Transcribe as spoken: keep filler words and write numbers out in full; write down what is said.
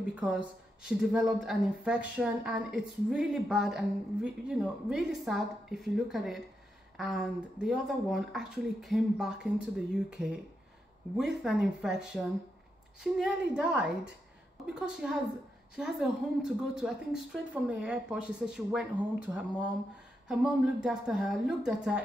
Because she developed an infection, and it's really bad and re- you know, really sad if you look at it. And the other one actually came back into the U K with an infection. She nearly died because she has she has a home to go to. I think straight from the airport, she said she went home to her mom. Her mom looked after her, looked at her.